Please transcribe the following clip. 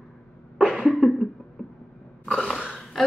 I